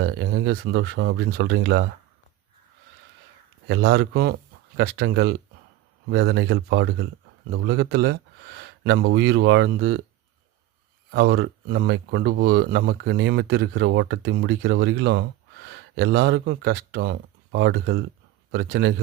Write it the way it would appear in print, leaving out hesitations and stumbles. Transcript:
எங்கெங்கே சந்தோஷம் அப்படின்னு சொல்கிறீங்களா? எல்லாருக்கும் கஷ்டங்கள், வேதனைகள், பாடுகள். இந்த உலகத்தில் நம்ம உயிர் வாழ்ந்து அவர் நம்மை கொண்டு நமக்கு நியமித்திருக்கிற ஓட்டத்தை முடிக்கிற வரையிலும் எல்லாருக்கும் கஷ்டம், பாடுகள், பிரச்சனைகள்.